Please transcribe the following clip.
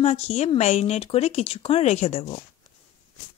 মাখিয়ে ম্যারিনেট করে কিছুক্ষণ রেখে দেব।